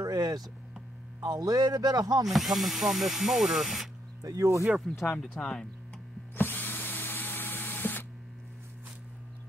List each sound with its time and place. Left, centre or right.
0.0 s a sound: right
1.2 s speech: right
2.2 s speech: centre
4.2 s speech: right
5.4 s speech: centre
6.3 s drill: left